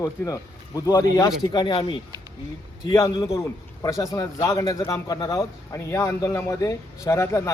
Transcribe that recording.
वतीनं बुधवारी याच ठिकाणी आम्ही ठिय्या आंदोलन करून प्रशासनात जाग आणण्याचं काम करणार आहोत आणि या आंदोलनामध्ये शहरातल्या.